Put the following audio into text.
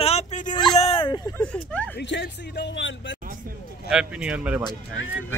Happy New Year! We can't see no one, but Happy New Year मेरे भाई।